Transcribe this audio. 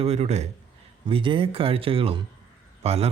വിജയക്കാഴ്ചകളും പലർക്കും.